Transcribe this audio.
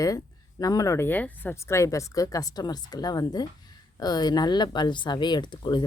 நம்மளுடைய சப்ஸ்கிரைபர்ஸ்க்கு, கஸ்டமர்ஸ்க்கெல்லாம் வந்து நல்ல பல்ப்ஸாகவே எடுத்து.